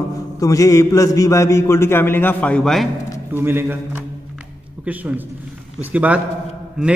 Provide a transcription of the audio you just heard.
तो मुझे a plus b by b equal to क्या मिलेगा, 5/2 मिलेगा। ओके स्टूडेंट्स, उसके बाद।